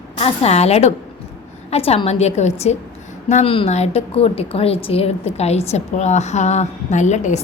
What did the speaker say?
ആ സാലഡും ആ ചമ്മന്തിയൊക്കെ വെച്ച് നന്നായിട്ട് കൂട്ടി കുഴച്ച് എടുത്ത് കഴിച്ചപ്പോൾ ആഹാ, നല്ല ടേസ്റ്റ്.